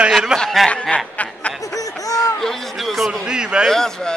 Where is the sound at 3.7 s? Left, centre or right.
Centre.